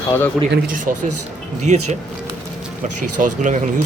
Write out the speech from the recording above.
খাওয়া দাওয়া করি। এখানে কিছু সসেস দিয়েছে, বাট সেই সসগুলো আমি এখন ইউজ।